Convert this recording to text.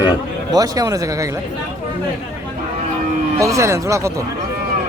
বয়স কেমন হয়েছে কাকা এগুলা? কত চাইলেন জোড়া কত?